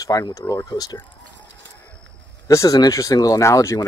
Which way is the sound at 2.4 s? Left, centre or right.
Left.